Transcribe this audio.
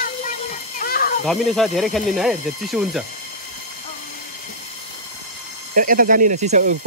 धमिलो छ, धेरै खेल्दिनँ है, चिसो हुन्छ। यता जानिन, सिसा।